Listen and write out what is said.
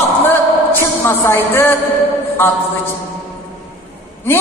Haklı çıkmasaydık haklı çıktık.